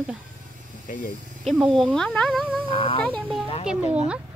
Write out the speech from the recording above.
Cái gì? Cái muồng á, đó, trái đen đen, cây muồng á.